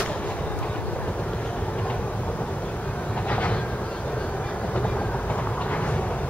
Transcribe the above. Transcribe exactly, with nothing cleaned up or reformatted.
(no speech)